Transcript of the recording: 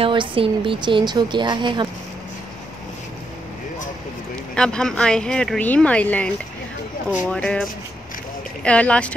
और सीन भी चेंज हो गया है। अब हम आए हैं रीम आइलैंड और लास्ट।